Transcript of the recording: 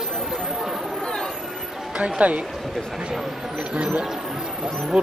買いたい。